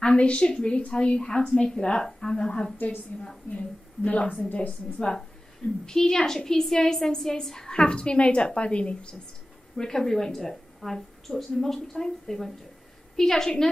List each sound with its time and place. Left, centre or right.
0.0 s a woman's voice: left
2.3 s a woman's voice: left
3.1 s a woman's voice: left
4.6 s a woman's voice: left
5.9 s a woman's voice: centre
9.8 s speech: centre